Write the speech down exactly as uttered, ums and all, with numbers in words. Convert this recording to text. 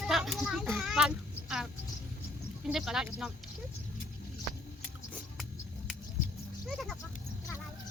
หวานอ่า กินได้ก็ได้พี่น้อง